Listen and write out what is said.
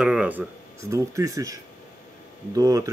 Раза. С 2000 до